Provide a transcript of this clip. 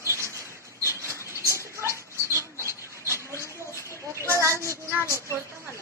ఎక్కువ కాదు, నువ్వు తినాలి, కొడతా మళ్ళా.